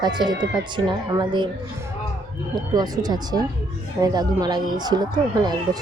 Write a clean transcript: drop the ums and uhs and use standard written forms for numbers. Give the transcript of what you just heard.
কাছে যেতে পারছি না, আমাদের একটু অসুখ আছে, মানে দাদু মারা গিয়েছিল তো ওখানে এক বছর।